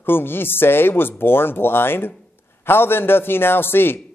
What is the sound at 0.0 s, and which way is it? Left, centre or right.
Speech, left.